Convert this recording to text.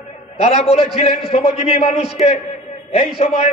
তারা বলেছিলেন শ্রমজীবী মানুষকে এই সময়।